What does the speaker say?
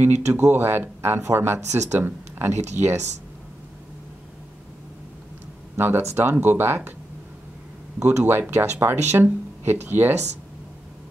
You need to go ahead and format system and hit yes. Now that's done, go back, go to wipe cache partition, hit yes.